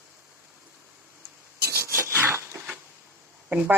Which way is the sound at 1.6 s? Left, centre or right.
Right.